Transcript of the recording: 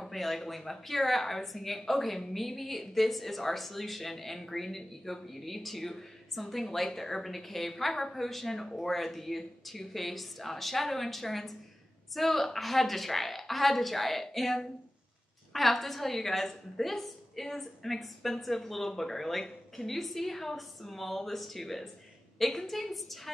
Company like Alima Pura, I was thinking, okay, maybe this is our solution in green and eco beauty to something like the Urban Decay Primer Potion or the Too Faced Shadow Insurance. So I had to try it. I had to try it. And I have to tell you guys, this is an expensive little booger. Like, can you see how small this tube is? It contains 10